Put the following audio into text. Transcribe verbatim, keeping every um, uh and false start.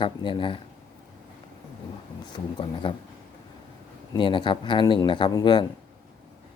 ครับเนี่ยนะ ผมซูมก่อนนะครับ เนี่ยนะครับห้าหนึ่งนะครับเพื่อนๆ